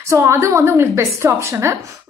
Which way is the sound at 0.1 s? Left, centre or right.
Right.